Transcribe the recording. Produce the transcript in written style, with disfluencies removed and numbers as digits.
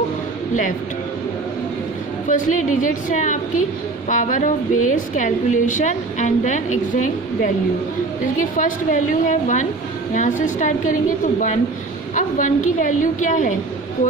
left. Firstly digits है आपकी, power of base, calculation and then exact value. इसकी first value है 1, यहाँ से स्टार्ट करेंगे तो 1। अब 1 की वैल्यू क्या है?